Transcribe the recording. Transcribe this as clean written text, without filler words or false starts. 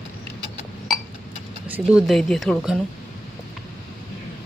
પછી દૂધ દઈ દઈએ થોડું ઘણું.